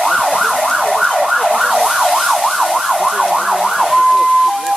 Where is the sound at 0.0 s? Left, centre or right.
Centre.